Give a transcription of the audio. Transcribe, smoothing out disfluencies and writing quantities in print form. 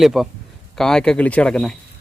ഇപ്പോൾ കായൊക്കെ കിളിച്ച് കിടക്കുന്നത്.